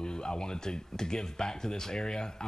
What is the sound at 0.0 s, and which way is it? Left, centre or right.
Speech, left.